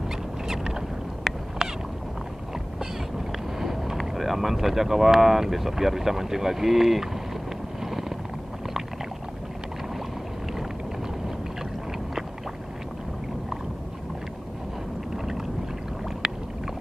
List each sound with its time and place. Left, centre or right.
0.5 s boat: centre
2.8 s a sound: centre
4.0 s speech: centre
7.8 s vehicle: centre
16.2 s boat: centre